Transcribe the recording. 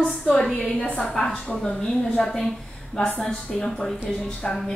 Consultoria aí nessa parte de condomínio, já tem bastante tempo aí que a gente está no